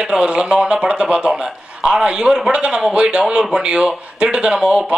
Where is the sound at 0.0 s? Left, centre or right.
Centre.